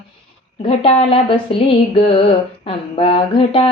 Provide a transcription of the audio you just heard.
घटाला बसली ग अंबा. घटा.